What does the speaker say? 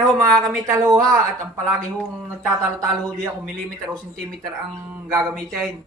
Ho, mga kamital ho ha, at ang palagi hong nagtatalo-talo ho diyan kung millimeter o centimeter ang gagamitin.